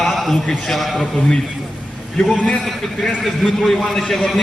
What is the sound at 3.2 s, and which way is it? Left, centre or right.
A man's voice, centre.